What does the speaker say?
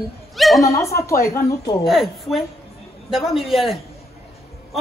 Ọnana sa tọ ẹghan notọ. Fue. Dava mi vbiẹ rẹ.